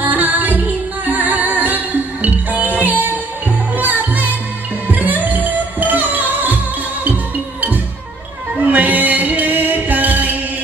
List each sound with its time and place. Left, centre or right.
0.0 s music: right
8.6 s music: right